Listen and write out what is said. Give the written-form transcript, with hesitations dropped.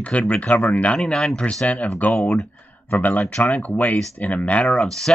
Could recover 99% of gold from electronic waste in a matter of